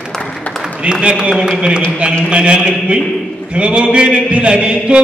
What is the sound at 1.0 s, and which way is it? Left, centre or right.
A man's voice, right.